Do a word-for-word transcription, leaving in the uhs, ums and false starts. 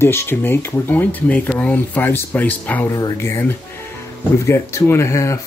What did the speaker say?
Dish to make. We're going to make our own five spice powder again. We've got two and a half.